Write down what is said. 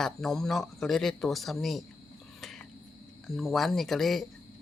ดนมเนาะก็เลยได้ตัวส่ำนี้ อันเมื่อวานนี่ก็เลย